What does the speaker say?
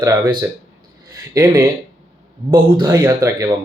આવે છે એને બહુધા યાત્રા કહેવામાં.